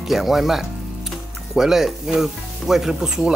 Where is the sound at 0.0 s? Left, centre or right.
Centre.